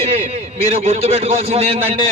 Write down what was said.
మీరు గుర్తుపెట్టుకోవాల్సింది ఏంటంటే.